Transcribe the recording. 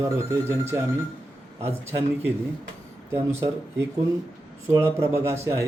होते ज्यांची आम्ही आज छाननी केली. त्यानुसार एकूण 16 प्रभाग असे आहेत.